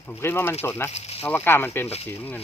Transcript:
ผมคิดว่ามันสดนะ เพราะว่าก้านมันเป็นแบบสีน้ำเงิน